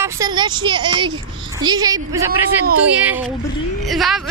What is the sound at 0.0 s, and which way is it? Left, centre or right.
A woman's voice, centre.